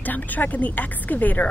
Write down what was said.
Dump truck and the excavator